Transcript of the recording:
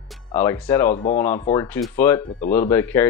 Like I said, I was bowling on 42 foot with a little bit of carry.